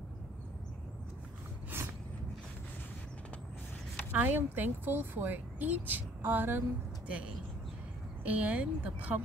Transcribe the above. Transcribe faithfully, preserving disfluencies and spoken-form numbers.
I am thankful for each autumn day and the pumpkin.